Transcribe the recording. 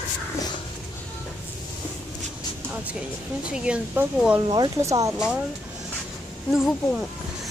En tout cas, il y a plein de figurines pop au Walmart, là, ça a l'air nouveau pour moi.